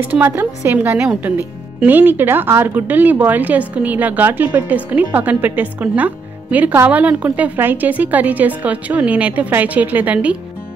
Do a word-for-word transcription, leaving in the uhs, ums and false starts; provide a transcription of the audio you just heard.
Taste మాత్రం సేమ్గానే ఉంటుంది. నేను ఇక్కడ ఆరు గుడ్డుల్ని బాయిల్ చేసుకుని ఇలా ఘాట్లు పెట్టేసుకుని పక్కన పెట్టేసుకుంటున్నా. మీరు కావాలనుకుంటే ఫ్రై చేసి కర్రీ చేసుకోవచ్చు. నేనైతే ఫ్రై చేయట్లేదండి.